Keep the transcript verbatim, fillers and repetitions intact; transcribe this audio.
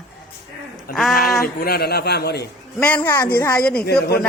อันที่ท้ายนี่ปูนาดาราฟาร์มบ่นี่ แม่นค่ะอันที่ทายอยู่นี่คือปู